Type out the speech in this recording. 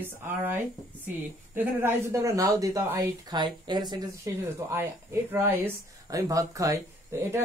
RIC। তো এখানে রাইস যদি আমরা নাও দিই, তাও I eat খাই, এখানে সেন্টেন্স শেষ হয়ে যেত। I eat rice, আমি ভাত খাই। তো এটা।